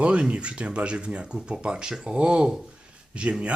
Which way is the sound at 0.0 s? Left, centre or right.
Right.